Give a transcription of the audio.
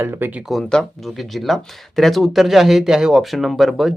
खालीलपैकी कोणता जो की जिल्हा? तर याचं उत्तर जे आहे ते आहे ऑप्शन नंबर ब.